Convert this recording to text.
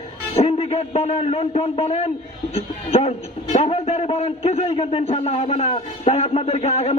Syndicate বলেন, লুণ্ঠন বলেন, দখলদারি বলেন, কিছুই কিন্তু ইনশাল্লাহ হবে না। তাই আপনাদেরকে আগামী।